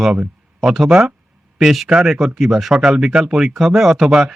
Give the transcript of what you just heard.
হবে, অথবা পেশকার একট কিবা সকাল বিকাল পরীক্ষা হবে, অথবা